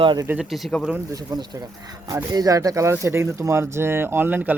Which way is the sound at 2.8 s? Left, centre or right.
Right.